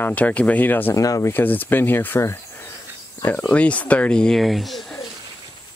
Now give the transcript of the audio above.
Turkey, but he doesn't know because it's been here for at least 30 years.